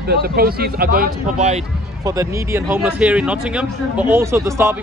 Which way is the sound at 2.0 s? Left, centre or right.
Centre.